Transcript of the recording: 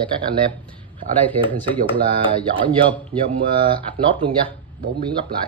Các anh em. Ở đây thì mình sử dụng là vỏ nhôm, nhôm Atnot luôn nha, 4 miếng lắp lại.